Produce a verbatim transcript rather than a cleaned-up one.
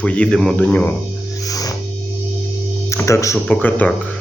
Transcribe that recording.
Поїдемо до нього. Так що поки так.